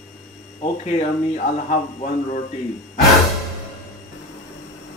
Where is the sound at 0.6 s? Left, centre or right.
Left.